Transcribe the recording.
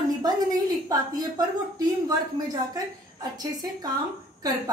निबंध नहीं लिख पाती है, पर वो टीम वर्क में जाकर अच्छे से काम कर पाती।